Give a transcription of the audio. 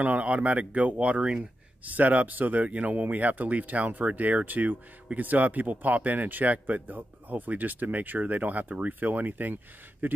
On automatic goat watering setup so that, you know, when we have to leave town for a day or two, we can still have people pop in and check, but hopefully just to make sure they don't have to refill anything.